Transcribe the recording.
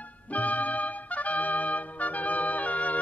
(no speech)